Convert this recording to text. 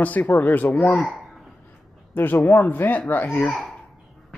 See where there's a warm vent right here.